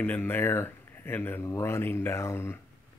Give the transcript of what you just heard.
In there and then running down.